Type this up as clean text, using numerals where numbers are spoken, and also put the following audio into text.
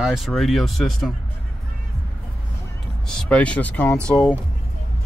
Nice radio system. Spacious console.